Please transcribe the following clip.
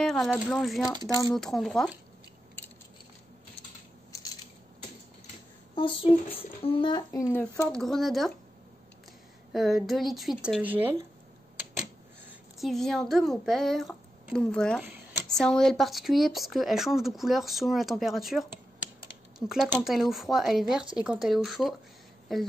La blanche vient d'un autre endroit. Ensuite, on a une Ford Granada 2 litres 8 GL qui vient de mon père. Donc voilà, c'est un modèle particulier parce qu'elle change de couleur selon la température. Donc là, quand elle est au froid, elle est verte et quand elle est au chaud, elle